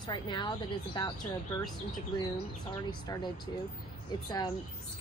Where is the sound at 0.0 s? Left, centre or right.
Centre.